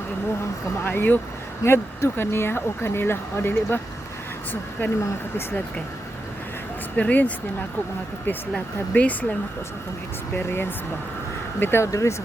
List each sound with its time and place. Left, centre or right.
0.9 s speech: left
1.6 s speech: left
4.8 s speech: left
6.9 s speech: left
8.5 s speech: centre
11.6 s speech: left
11.9 s speech: left